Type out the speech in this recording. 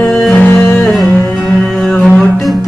होठ।